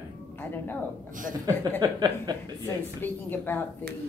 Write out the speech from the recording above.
I don't know. So speaking about the